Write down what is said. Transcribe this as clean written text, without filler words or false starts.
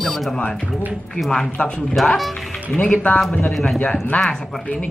Teman-teman. Oke, mantap sudah. Ini kita benerin aja. Nah, seperti ini.